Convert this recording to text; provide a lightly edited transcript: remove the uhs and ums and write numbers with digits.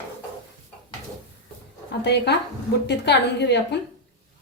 आता एका बुट्टीत काढून घेऊया आपण.